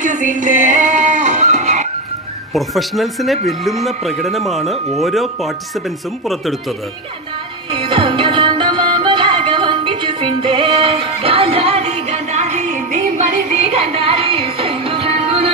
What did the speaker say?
പ്രൊഫഷണൽസിനെ വെല്ലുന്ന പ്രകടനമാണ് ഓരോ പാർട്ടിസിപ്പൻസും പുറത്തെടുത്തത്. గాంధారి గాంధారి నీ మరిది గాంధారి.